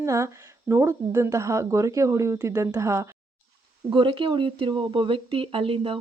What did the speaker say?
ನೋಡುತ್ತಿದ್ದಂತಹ ಗೊರಕೆ ಹೊಡೆಯುತ್ತಿರುವ ಒಬ್ಬ ವ್ಯಕ್ತಿ ಅಲ್ಲಿಂದ.